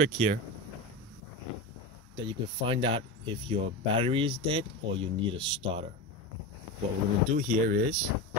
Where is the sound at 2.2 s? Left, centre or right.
Centre.